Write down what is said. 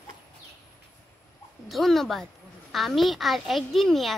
ধন্যবাদ, আমি আর একদিন নিয়ে।